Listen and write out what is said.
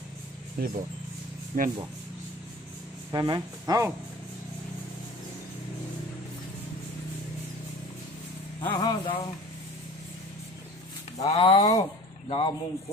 นี่บ่ แม่นบ่ ใช่ไหม เอ้า เอา ดาว ดาว ดาวมงคล